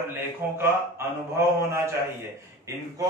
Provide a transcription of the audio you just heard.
लेखों का अनुभव होना चाहिए। इनको।